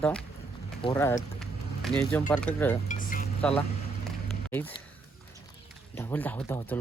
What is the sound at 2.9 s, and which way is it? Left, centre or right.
Clink, left.